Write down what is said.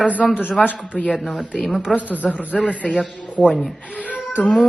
Разом дуже важко поєднувати, і ми просто загрузилися як коні. Тому.